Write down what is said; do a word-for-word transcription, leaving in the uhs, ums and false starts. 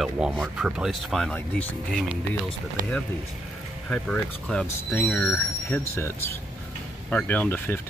At Walmart for a place to find like decent gaming deals, but they have these HyperX Cloud Stinger headsets marked down to fifteen.